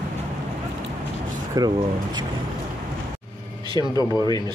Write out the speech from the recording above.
Открывалочка. Всем доброго времени.